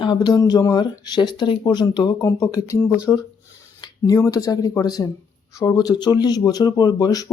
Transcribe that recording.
আবেদন জমার শেষ তারিখ পর্যন্ত কমপক্ষে 3 বছর নিয়মিত চাকরি করেছেন। সর্বোচ্চ 40 বছর পর বয়স।